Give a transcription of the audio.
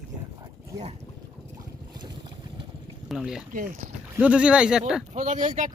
দুধ পাইছে একটা।